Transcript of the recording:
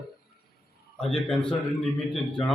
આજે પેન્શન નિમિત્તે જણાવ.